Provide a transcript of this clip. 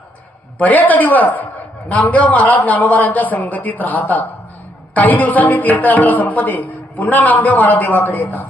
बरेच दिवस नामदेव महाराज ज्ञानोबारायांच्या संगतीत राहतात. काही दिवसांनी तीर्थयात्रा संपते, पुन्हा नामदेव महाराज देवाकडे येतात.